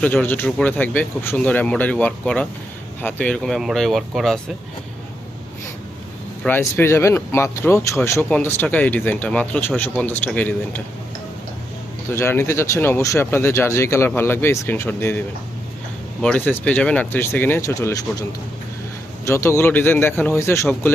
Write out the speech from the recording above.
জর্জেটের উপরে থাকবে, খুব সুন্দর এমব্রয়ডারি ওয়ার্ক করা, হাতে এরকম এমব্রয়ডারি ওয়ার্ক করা আছে। প্রাইস পেয়ে যাবেন মাত্র 650 টাকা এই ডিজাইনটা, মাত্র 650 টাকা এই ডিজাইনটা। তো যারা নিতে চাচ্ছেন অবশ্যই আপনাদের যার যে কালার ভালো লাগবে স্ক্রিনশট দিয়ে দেবেন। বডি সাইজ পেয়ে যাবেন 38 থেকে নিয়ে 44 পর্যন্ত। যতগুলো ডিজাইন দেখানো হয়েছে সবগুলো।